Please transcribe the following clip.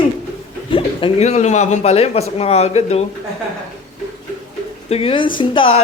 Ang ina, lumaban pala yun, pasok na kagad oh. Tingnan, sindahan.